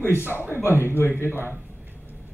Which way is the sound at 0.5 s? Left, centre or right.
Left.